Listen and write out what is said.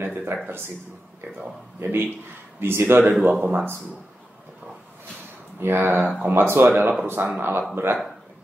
United Tractors itu gitu. Jadi di situ ada dua Komatsu. Gitu. Ya, Komatsu adalah perusahaan alat berat.